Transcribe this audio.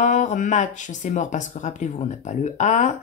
Match, c'est mort parce que rappelez-vous, on n'a pas le A.